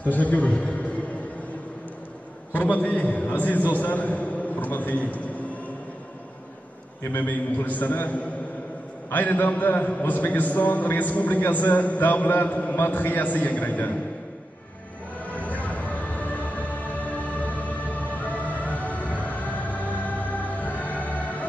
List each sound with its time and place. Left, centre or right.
0.0 s a man's voice: left
2.5 s a man's voice: left
7.1 s a man's voice: left
15.3 s music: left